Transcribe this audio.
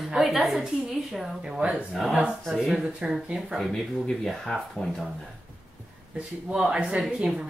Wait, that's a TV show. It was. No, see? That's where the term came from. Okay, maybe we'll give you a half point on that. Well, I said it came from.